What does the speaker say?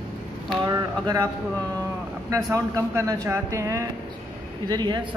और अगर आप अपना साउंड कम करना चाहते हैं, इधर ही है।